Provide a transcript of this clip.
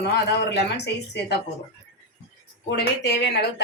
அதான் ஒரு lemon size சேர்த்தா போதும். கூடவே தேவையான அளவு.